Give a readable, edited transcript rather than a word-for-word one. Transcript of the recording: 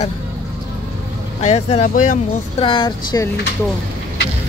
Allá se la voy a mostrar, Chelito.